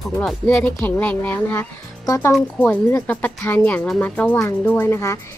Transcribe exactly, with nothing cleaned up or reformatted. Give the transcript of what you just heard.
ของหลอดเลือดให้แข็งแรงแล้วนะคะ ก็ต้องควรเลือกรับประทานอย่างระมัดระวังด้วยนะคะ